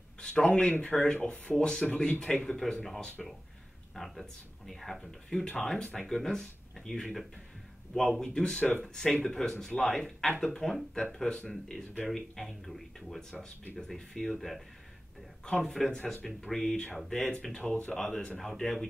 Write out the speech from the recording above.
Strongly encourage or forcibly take the person to hospital. Now, that's only happened a few times, thank goodness. And usually, while we do save the person's life, at the point that person is very angry towards us because they feel that their confidence has been breached, how dare it's been told to others, and how dare we.